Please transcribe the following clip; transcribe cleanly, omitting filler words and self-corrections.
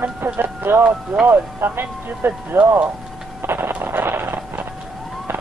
Into the door, door, come into the door.